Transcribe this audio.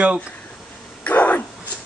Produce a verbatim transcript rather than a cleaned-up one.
Joke. Come on.